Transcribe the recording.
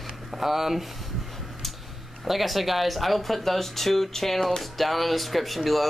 Like I said, guys, I will put those two channels down in the description below.